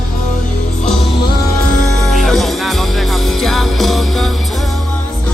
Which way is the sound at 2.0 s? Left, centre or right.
Centre.